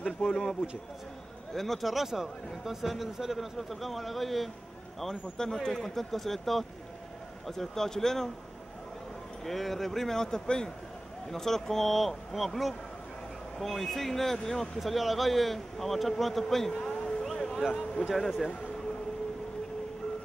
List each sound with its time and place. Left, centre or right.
0.0 s a man's voice: centre
5.0 s speech: centre
9.4 s speech: centre
14.8 s a man's voice: centre
17.6 s a man's voice: centre